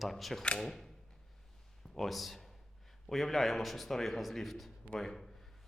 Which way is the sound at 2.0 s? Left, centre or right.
Centre.